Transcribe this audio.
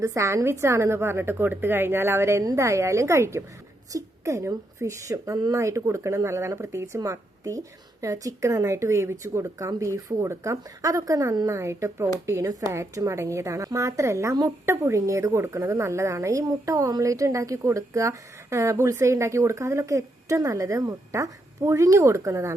ഇത് സാൻഡ്വിച്ച് ആണെന്ന് പറഞ്ഞിട്ട് കൊടുത്തു കഴിഞ്ഞാൽ അവരെന്തായാലും കഴിക്കും. ചിക്കനും ഫിഷും നന്നായിട്ട് കൊടുക്കണം നല്ലതാണ്. പ്രത്യേകിച്ച് മത്തി, ചിക്കൻ നന്നായിട്ട് വേവിച്ച് കൊടുക്കാം, ബീഫ് കൊടുക്കാം. അതൊക്കെ നന്നായിട്ട് പ്രോട്ടീനും ഫാറ്റും അടങ്ങിയതാണ്. മാത്രമല്ല മുട്ട പുഴുങ്ങിയത് കൊടുക്കുന്നത് നല്ലതാണ്. ഈ മുട്ട ഓംലേറ്റ് ഉണ്ടാക്കി കൊടുക്കുക, ബുൾസൈ ഉണ്ടാക്കി കൊടുക്കുക, അതിലൊക്കെ ഏറ്റവും നല്ലത് മുട്ട പുഴുങ്ങി കൊടുക്കുന്നതാണ്.